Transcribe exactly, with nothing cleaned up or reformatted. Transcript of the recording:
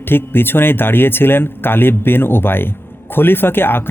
ঠিক পিছনেই দাঁড়িয়েছিলেন কালিব বিন উবাই। খলিফাকে।